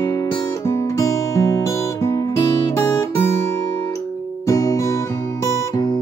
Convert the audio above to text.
(no speech)